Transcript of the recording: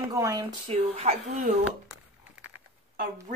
I'm going to hot glue a